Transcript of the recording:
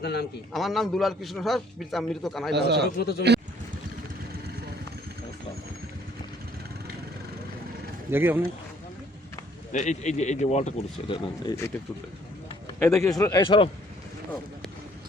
আপনার নাম কি? আমার নাম দুলাল কৃষ্ণ স্যার, পিতা মৃত কানাই লাল। দেখি আপনি। এই যে ওয়ালটা করেছে, এটা একটু এই দেখি, এই সরো।